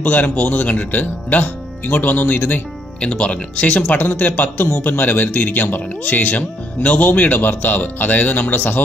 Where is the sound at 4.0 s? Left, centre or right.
Left.